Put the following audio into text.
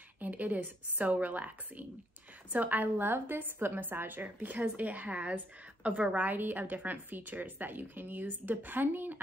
and it is so relaxing. So I love this foot massager because it has a variety of different features that you can use depending